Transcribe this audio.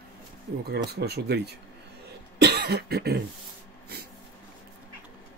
Его как раз хорошо дарить.